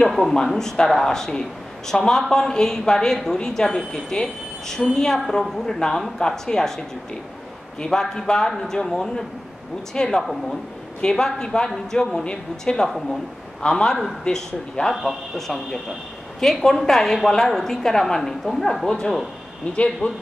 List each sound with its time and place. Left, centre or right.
0.5 s a woman's voice: centre
7.8 s a woman's voice: centre
19.7 s a man's voice: left